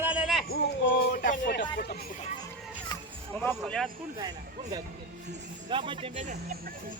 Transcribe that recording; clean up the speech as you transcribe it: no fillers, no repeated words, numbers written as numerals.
લે લે. ઓ ટપ્પો ટપ્પો ટપ્પો. બોલ્યા કોણ જાય? કોણ જાય? જા ભાઈ, જમે.